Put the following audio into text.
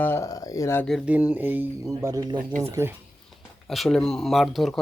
এর আগের দিন এই বাড়ির লোকজনকে আসলে মারধর।